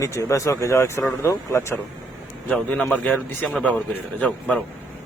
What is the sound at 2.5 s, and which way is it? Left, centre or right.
A man's voice, centre.